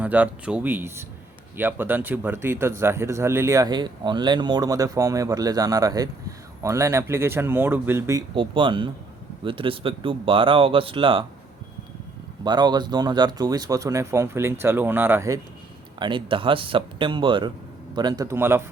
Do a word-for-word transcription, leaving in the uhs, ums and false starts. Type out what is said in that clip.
हजार चोवीस या पदांची भरती इथं जाहीर झालेली आहे. ऑनलाईन मोडमध्ये फॉर्म हे भरले जाणार आहेत. Online application mode will be open with respect to बारा ऑगस्टला. बारा ऑगस्ट दोन हजार चोवीसपासून हे फॉर्म फिलिंग चालू होणार आहेत आणि दहा सप्टेंबरपर्यंत तुम्हाला.